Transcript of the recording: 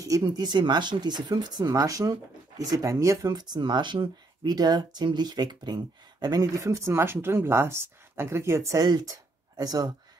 Eben diese Maschen, diese 15 Maschen, diese bei mir 15 Maschen wieder ziemlich wegbringe. Weil wenn ich die 15 Maschen drin lasse, dann kriege ich ein Zelt. Also